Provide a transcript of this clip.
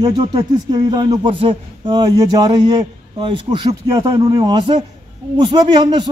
ये जो 33 केवी लाइन ऊपर से ये जा रही है, इसको शिफ्ट किया था इन्होंने वहाँ से, उसमें भी हमने।